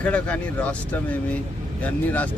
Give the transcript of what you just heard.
ఎక్కడ కానీ రాష్ట్రం ఏమి అన్ని రాష్ట్రాలు.